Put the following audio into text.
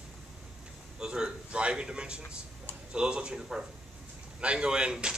Those are driving dimensions. So those will change the part. And I can go in.